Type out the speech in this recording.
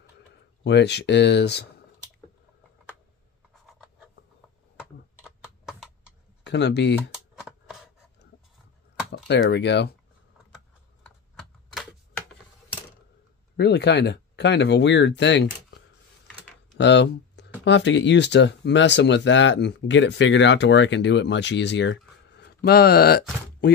which is gonna be, oh, there we go. Really kind of a weird thing. I'll have to get used to messing with that and get it figured out to where I can do it much easier. But we